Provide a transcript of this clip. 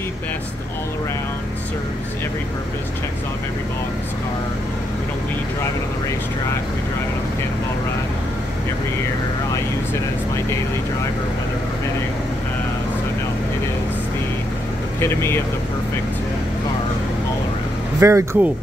The best all around, serves every purpose, checks off every box car. You know, we drive it on the racetrack, we drive it on the Cannonball Run every year. I use it as my daily driver, weather permitting. So no, it is the epitome of the perfect car all around. Very cool.